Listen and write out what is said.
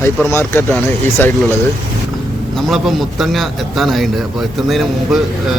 Hyper മാർക്കറ്റാണ് ഈ സൈഡിലുള്ളത്. നമ്മളപ്പോൾ മുത്തങ്ങ എത്താനായിട്ടുണ്ട്. അപ്പോൾ എത്തുന്നതിന് മുമ്പ്